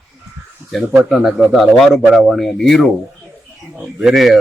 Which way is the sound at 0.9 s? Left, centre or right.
Centre.